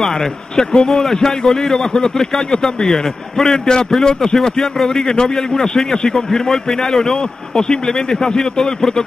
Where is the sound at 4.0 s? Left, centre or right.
Centre.